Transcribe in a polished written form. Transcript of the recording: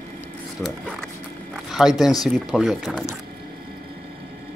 Look at that. High density polyethylene.